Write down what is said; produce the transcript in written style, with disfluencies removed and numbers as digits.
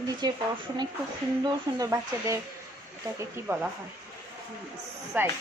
নিচের পোর্শনে খুব সুন্দর সুন্দর বাচ্চাদের, এটাকে কি বলা হয়, সাইড।